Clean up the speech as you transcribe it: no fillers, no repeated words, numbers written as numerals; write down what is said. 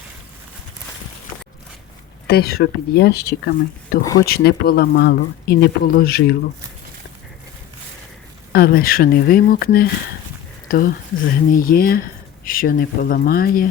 Те, що під ящиками, то хоч не поламало і не положило. Але що не вимокне, то згниє, що не поламає.